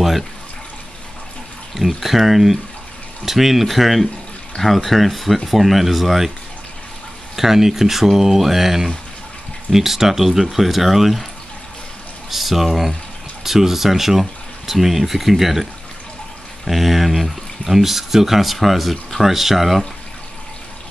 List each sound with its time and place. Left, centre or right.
1.8 s speech: centre
7.3 s speech: centre
12.3 s speech: centre